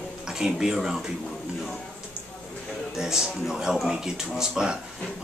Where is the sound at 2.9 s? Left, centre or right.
Centre.